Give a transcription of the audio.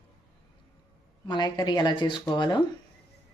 Malay curry ఎలా చేసుకోవాలో.